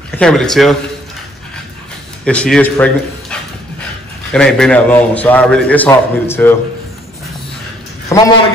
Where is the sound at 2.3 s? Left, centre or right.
Centre.